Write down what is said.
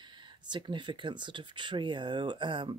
Significant sort of trio.